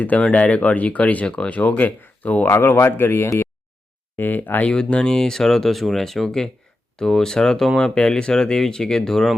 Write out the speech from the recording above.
તમે ડાયરેક્ટ અરજી કરી શકો છો. ઓકે, તો આગળ વાત કરીએ કે આ યોજનાની શરતો શું રહેશે. ઓકે, તો શરતોમાં પહેલી શરત એવી છે કે ધોરણ